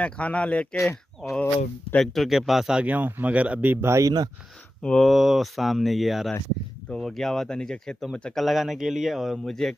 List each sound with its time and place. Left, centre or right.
0.0 s speech: centre
0.7 s speech: left
2.0 s speech: centre
2.8 s speech: right
4.0 s speech: right
4.8 s speech: centre
5.1 s speech: centre